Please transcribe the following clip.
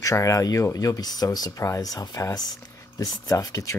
Try it out. You'll be so surprised how fast this stuff gets.